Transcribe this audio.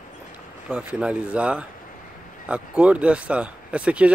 Para finalizar, a cor dessa... Essa aqui